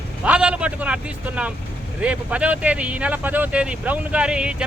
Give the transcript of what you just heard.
పాదాలు పట్టుకుని అర్థిస్తున్నాం. రేపు 10వ తేదీ, ఈ నెల 10వ తేదీ బ్రౌన్ గారి.